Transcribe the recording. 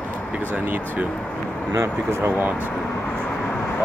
Because I need to, not because I want to.